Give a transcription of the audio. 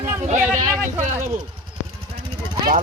নাম।